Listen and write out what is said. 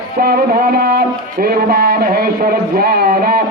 సావధాన శ్రీ ఉమామహేశ్వర ధ్యాన.